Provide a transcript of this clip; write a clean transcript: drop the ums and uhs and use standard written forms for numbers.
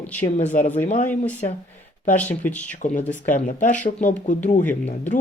Чим ми зараз займаємося. Першим ключиком натискаємо на першу кнопку, другим на другу.